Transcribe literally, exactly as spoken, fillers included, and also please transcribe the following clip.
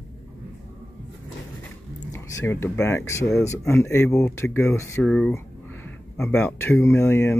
Let's see what the back says. Unable to go through about two million.